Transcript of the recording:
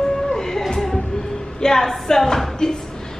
Yeah, so it's